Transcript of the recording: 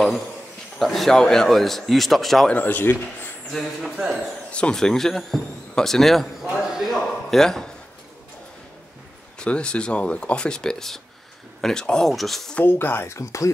That's shouting at us. You stop shouting at us, you. Is there anything upstairs? Some things, yeah. What's in here? Yeah. So this is all the office bits. And it's all just full, guys, completely.